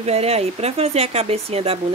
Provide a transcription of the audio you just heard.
Aí, para fazer a cabecinha da boneca.